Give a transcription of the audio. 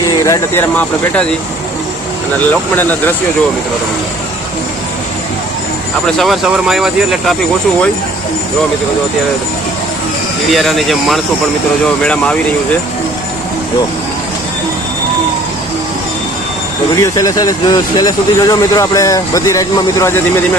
Ride અત્યારે આપણે બેઠા છીએ અને લોકમેળાના દ્રશ્યો જુઓ મિત્રો તમે. આપણે સવાર સવારમાં આવ્યા છીએ એટલે ટ્રાફિક ઓછું હોય. જો મિત્રો, જો અત્યારે ચીડિયારાની જેમ માણસો પણ મિત્રો જો મેળામાં આવી રહ્યું છે. જો તો વિડીયો છેલ્લે છેલ્લે છેલ્લે સુધી જોજો મિત્રો. આપણે બધી રાઈડમાં મિત્રો આજે ધીમે ધીમે.